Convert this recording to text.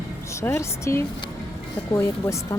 Шерсті, такої якби.